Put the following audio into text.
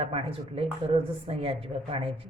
पाणी सुटले, गरजच नाही अजिबात पाण्याची.